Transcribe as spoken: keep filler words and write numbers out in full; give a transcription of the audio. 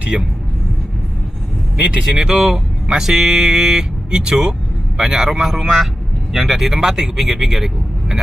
Diem. Ini di sini tuh masih hijau, banyak rumah-rumah yang tidak ditempati pinggir-pinggir itu. Banyak.